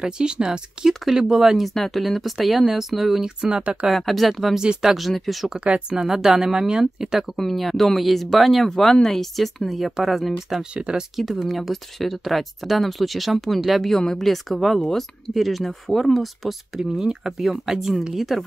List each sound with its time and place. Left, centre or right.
0.0 s speech: centre
1.7 s speech: centre
3.3 s speech: centre
3.9 s speech: centre
4.6 s speech: centre
4.9 s speech: centre
5.6 s a woman's voice: right
5.9 s speech: centre
7.3 s speech: centre
10.7 s a woman's voice: right
11.0 s speech: centre
13.9 s speech: centre
15.3 s speech: centre